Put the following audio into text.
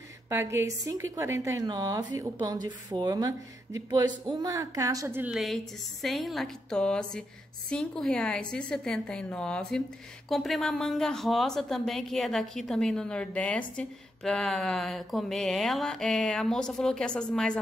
Paguei R$ 5,49 o pão de forma. Depois uma caixa de leite sem lactose, R$ 5,79. Comprei uma manga rosa também, que é daqui também no Nordeste, pra comer ela. A moça falou que essas mais